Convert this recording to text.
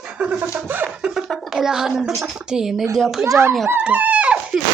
Ela Hanım düştü. Ne yapacağını yaptı.